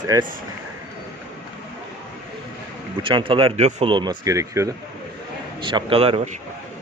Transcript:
S. Bu çantalar duffel olması gerekiyordu. Şapkalar var.